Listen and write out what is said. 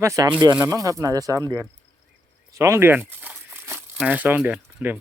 มา3 เดือนแล้วมั้งครับน่าจะ3 เดือน2 เดือน น่าจะ2 เดือนเริ่ม